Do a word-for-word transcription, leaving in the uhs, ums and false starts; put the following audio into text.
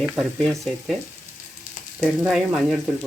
பருப்பையும் சேர்த்து பெருங்காயம் மஞ்சள் தூள்.